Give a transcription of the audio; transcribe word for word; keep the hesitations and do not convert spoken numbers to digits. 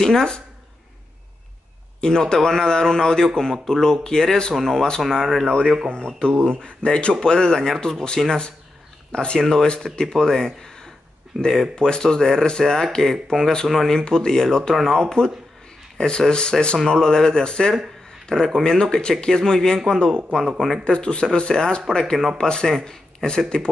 Bocinas y no te van a dar un audio como tú lo quieres o no va a sonar el audio como tú. De hecho, puedes dañar tus bocinas haciendo este tipo de, de puestos de R C A, que pongas uno en input y el otro en output. Eso es, eso no lo debes de hacer. Te recomiendo que cheques muy bien cuando, cuando conectes tus R C As para que no pase ese tipo.